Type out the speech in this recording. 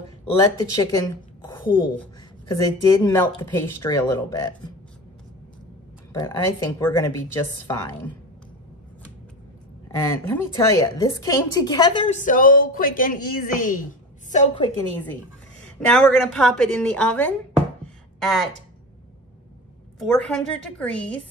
Let the chicken cool because it did melt the pastry a little bit. But I think we're gonna be just fine. And let me tell you, this came together so quick and easy. So quick and easy. Now we're gonna pop it in the oven at 400 degrees.